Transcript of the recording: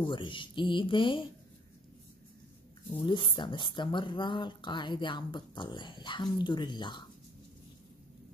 جديدة ولسه مستمرة القاعدة عم بتطلع، الحمد لله.